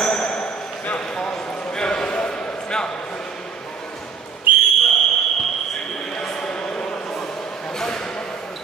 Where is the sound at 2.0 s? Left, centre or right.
Left.